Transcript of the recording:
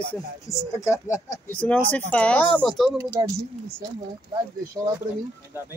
Que sacanagem. Isso não se faz. Ah, botou no lugarzinho do Luciano, né? Ah, deixou lá pra mim.